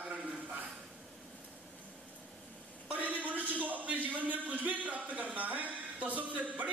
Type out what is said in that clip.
जागरण करता है। और यदि मनुष्य को अपने जीवन में कुछ भी प्राप्त करना है तो सबसे बड़ी